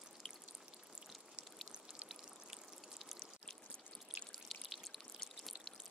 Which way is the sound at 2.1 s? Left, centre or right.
Centre.